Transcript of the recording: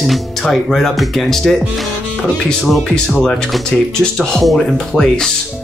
And tight right up against it. Put a little piece of electrical tape just to hold it in place.